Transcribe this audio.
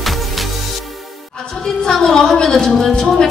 첫인상으로 하면은 저는 처음에.